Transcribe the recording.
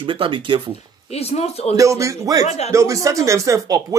Better be careful. It's not only They will be wait. Brother, they will be setting themselves up.